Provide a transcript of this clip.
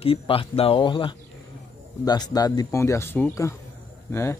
Aqui parte da orla da cidade de Pão de Açúcar, né?